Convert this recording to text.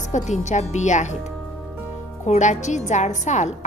वनस्पतींच्या बिया आहेत. खोडाची जाड साल.